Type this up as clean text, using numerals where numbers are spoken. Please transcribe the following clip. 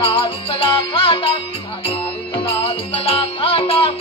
रुतला काटा, रुतला रुतला काटा.